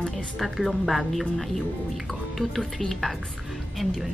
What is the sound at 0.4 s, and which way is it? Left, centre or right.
A woman's voice, centre.